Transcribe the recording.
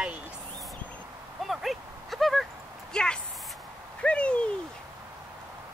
One more, ready? Hop over. Yes! Pretty!